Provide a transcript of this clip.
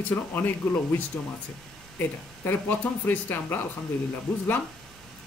পিছনে অনেকগুলো উইজডম আছে। এটা তাহলে প্রথম ফ্রেজটা আমরা আলহামদুলিল্লাহ বুঝলাম।